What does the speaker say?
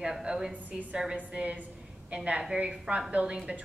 We have ONC services in that very front building.